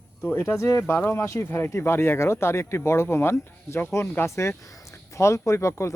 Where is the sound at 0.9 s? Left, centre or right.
Left.